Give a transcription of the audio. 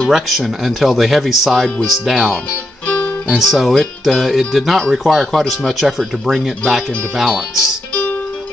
Direction until the heavy side was down. And so it did not require quite as much effort to bring it back into balance.